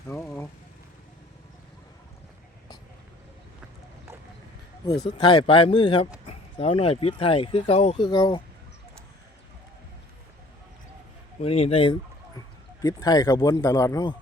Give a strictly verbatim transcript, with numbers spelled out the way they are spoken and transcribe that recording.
เอาเอา มือสุดท้ายปลายมือครับ สาวน้อยปิดท้ายคือเก่าคือเก่า มื้อนี้ได้ ปิดท้ายขบวนตลอดเนาะ